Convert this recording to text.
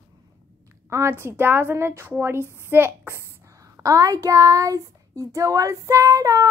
On 2026. Alright guys, you don't want to say it.